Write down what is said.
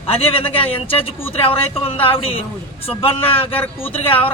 అదే విధంగా ఇన్ఛార్జ్ కూతురు ఎవరైతే ఉందో ఆవిడ సుబ్బన్న గారి కూతురుగా.